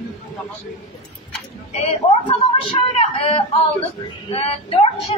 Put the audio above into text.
Ortalama şöyle aldık. 4